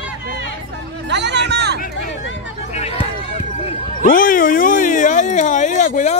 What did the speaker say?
Dale, Norma. Uy, uy, uy, ay, hija, hija, cuidado.